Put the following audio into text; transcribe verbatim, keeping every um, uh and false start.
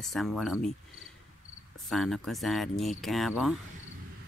Teszem valami fának az árnyékába.